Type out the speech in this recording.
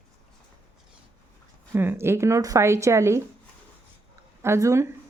एक नोट फायची आली. अजून?